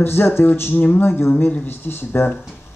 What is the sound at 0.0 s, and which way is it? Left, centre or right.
Speech, left.